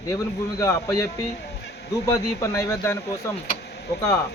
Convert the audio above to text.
దేవుని భూమిగా అప్పజెప్పి ధూపదీప నైవేద్యాని కోసం ఒక